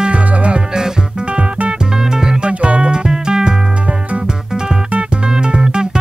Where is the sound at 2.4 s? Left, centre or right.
Right.